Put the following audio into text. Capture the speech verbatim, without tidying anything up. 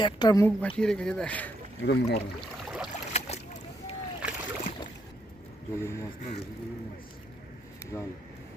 একটা মুখ ভাসিয়ে রেখেছে দেখ। এটা মরা জলের মাছ না, বেশি জলের মাছ জাল।